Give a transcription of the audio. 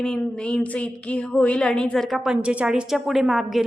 Inch इतकी होईल आणि जर का 45च्या पुढे माप गेलं.